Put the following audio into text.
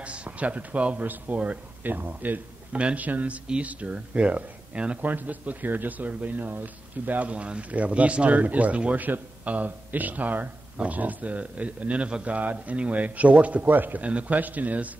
Acts chapter 12, verse 4, it mentions Easter. Yes. And according to this book here, just so everybody knows, Two Babylons, Yeah, but that's not in the Easter is the question. worship of Ishtar, which is the Nineveh god. Anyway. So what's the question? And the question is,